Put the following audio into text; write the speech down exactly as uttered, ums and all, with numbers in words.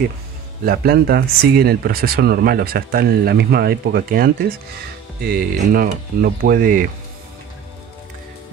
La planta sigue en el proceso normal, o sea, está en la misma época que antes, eh, no, no puede.